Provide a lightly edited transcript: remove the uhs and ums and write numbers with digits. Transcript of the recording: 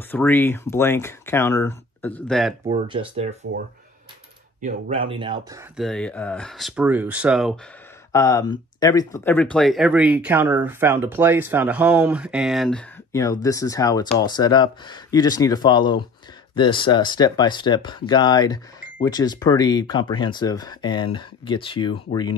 Three blank counter that were just there for, you know, rounding out the sprue. So every counter found a place, found a home, and, you know, this is how it's all set up. You just need to follow this step-by-step guide, which is pretty comprehensive and gets you where you need.